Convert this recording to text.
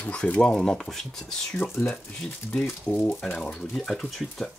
Je vous fais voir, on en profite sur la vidéo. Alors je vous dis à tout de suite.